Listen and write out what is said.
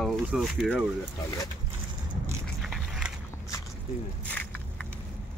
उसको कीड़ा उड़ गया, खा गया। ठीक है।